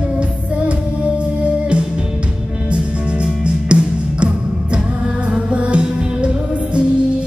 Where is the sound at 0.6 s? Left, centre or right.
Right.